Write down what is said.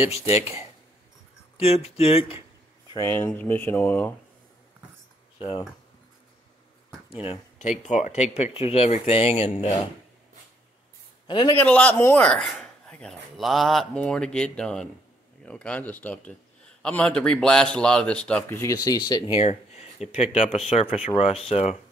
Dipstick, transmission oil. So, you know, take pictures of everything, and then I got a lot more. I got a lot more to get done. I got all kinds of stuff to. I'm gonna have to reblast a lot of this stuff because you can see sitting here, it picked up a surface rust. So.